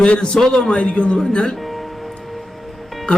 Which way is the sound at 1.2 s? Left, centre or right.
Left.